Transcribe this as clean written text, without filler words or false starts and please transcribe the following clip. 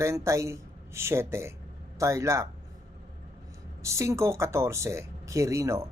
37, Tarlac. 5-14, Quirino.